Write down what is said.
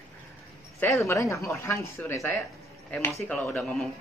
Saya sebenarnya nggak mau nangis sebenarnya. Saya emosi kalau udah ngomong.